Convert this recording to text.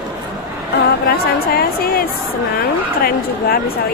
Perasaan saya sih senang, keren juga bisa.